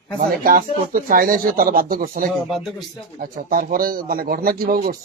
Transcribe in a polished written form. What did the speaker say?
মানে কাজ করতে চায় না সে, তারা বাধ্য করছে নাকি? বাধ্য করছে। আচ্ছা, তারপরে মানে ঘটনা কিভাবে করছে?